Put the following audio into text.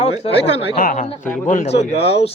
ऐका ना, ऐका. हां, ठीक आहे, बोल. तुमचं गाव.